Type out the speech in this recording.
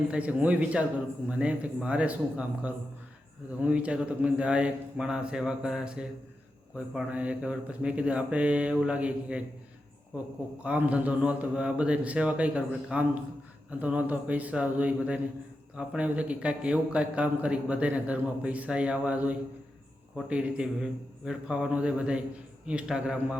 થાય છે. હું વિચાર કરું કે મને એમ થાય કે મારે શું કામ કરવું? તો હું વિચાર કરતો કે મેં આ એક માણસ સેવા કરે છે કોઈ પણ એક. પછી મેં કીધું આપણે એવું લાગે કે કોઈક કામ ધંધો ન તો આ બધાની સેવા કઈ કરવી પડે? કામ ધંધો ન તો પૈસા જોઈએ બધાને. તો આપણે એવું થાય કે કાંઈક એવું કાંઈક કામ કરી બધાને ઘરમાં પૈસા આવવા જોઈએ, ખોટી રીતે વેડફાવાનો છે બધાય ઇન્સ્ટાગ્રામમાં.